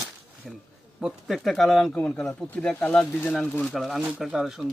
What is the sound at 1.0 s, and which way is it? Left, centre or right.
Speech, centre.